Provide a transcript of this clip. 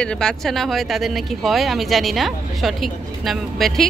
বাচ্চা না হয় তাদের নাকি হয়, আমি জানি না সঠিক না বেঠিক।